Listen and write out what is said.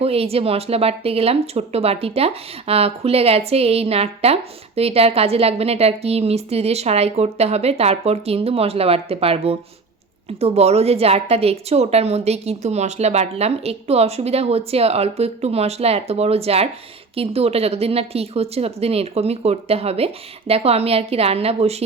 এই যে মশলা বাটতে গেলাম, ছোট্ট বাটিটা খুলে গেছে এই নাটটা, তো এটা আর কাজে লাগবে না, এটা কি মিস্ত্রি দিয়ে সারাই করতে হবে, তারপর কিন্তু মশলা বাটতে পারবো। তো বড় যে জারটা দেখছো ওটার মধ্যেই কিন্তু মশলা বাটলাম। একটু অসুবিধা হচ্ছে, অল্প একটু মশলা, এত বড় জার, কিন্তু ওটা যতদিন না ঠিক হচ্ছে ততদিন এরকমই করতে হবে। দেখো আমি আর কি রান্না বসিয়ে।